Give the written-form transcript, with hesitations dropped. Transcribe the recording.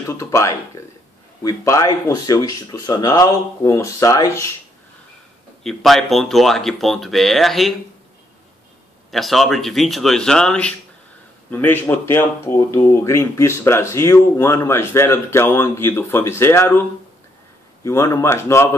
Instituto PAI. O IPAI com seu institucional, com o site ipae.org.br. Essa obra de 22 anos, no mesmo tempo do Greenpeace Brasil, um ano mais velha do que a ONG do Fome Zero e um ano mais nova